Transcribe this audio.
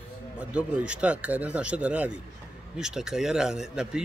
Ma dobro, i šta, kad ne zna šta da radi? Ništa, kad jarane, napi.